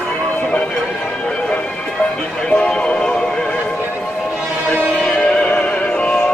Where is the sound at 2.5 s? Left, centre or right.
Centre.